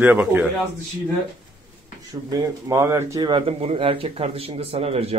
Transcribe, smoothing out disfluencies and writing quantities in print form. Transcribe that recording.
Bak ya. O beyaz dişiyle şu benim mavi erkeği verdim. Bunun erkek kardeşini de sana vereceğim.